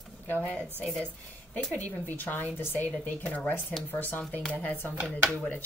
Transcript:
Go ahead, say this. They could even be trying to say that they can arrest him for something that had something to do with a